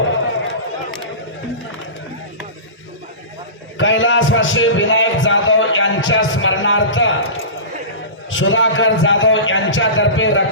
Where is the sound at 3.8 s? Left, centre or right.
Left.